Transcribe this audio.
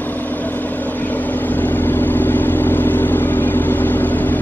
(no speech)